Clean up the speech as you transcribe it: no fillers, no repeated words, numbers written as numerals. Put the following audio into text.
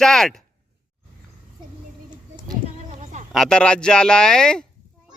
Start. आता राज्य आलाय.